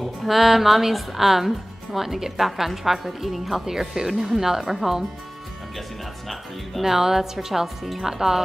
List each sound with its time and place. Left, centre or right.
0.3 s speech: centre
6.8 s speech: centre
8.1 s speech: centre